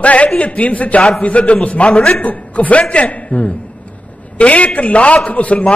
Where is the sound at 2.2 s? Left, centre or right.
Left.